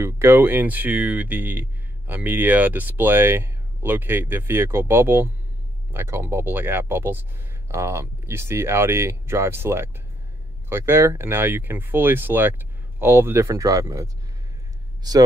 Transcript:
Go into the media display, locate the vehicle bubble. I call them bubble like app bubbles. You see Audi Drive Select. Click there, and now you can fully select all of the different drive modes. So